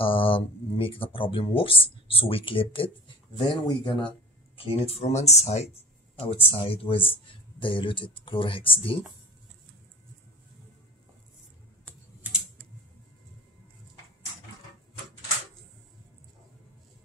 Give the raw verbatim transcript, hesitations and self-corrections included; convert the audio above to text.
Um, make the problem worse. So we clipped it. Then we're gonna clean it from inside, outside with diluted chlorhexidine.